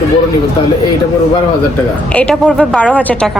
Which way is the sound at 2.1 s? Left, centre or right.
Centre.